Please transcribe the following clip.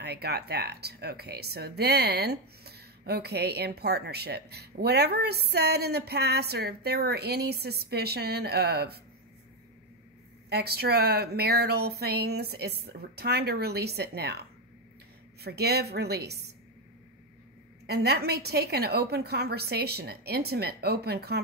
I got that. Okay, so then, okay, in partnership. Whatever is said in the past, or if there were any suspicion of extramarital things, it's time to release it now. Forgive, release. And that may take an open conversation, an intimate, open